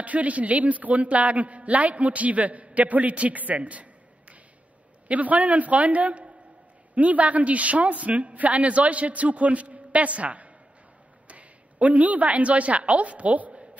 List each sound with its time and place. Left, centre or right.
0.0 s a man's voice: right